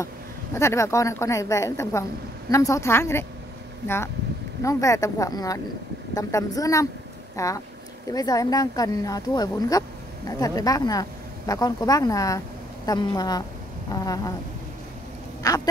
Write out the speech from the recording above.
Nói thật với bà con là con này về cũng tầm khoảng 5-6 tháng rồi đấy. Đó, nó về tầm khoảng tầm giữa năm. Đó. Thì bây giờ em đang cần thu hồi vốn gấp. Nói thật với bác là bà con của bác là tầm áp.